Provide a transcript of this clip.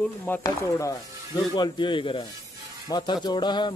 माथा चौड़ा है, जो क्वालिटी होई करे, माथा चौड़ा है।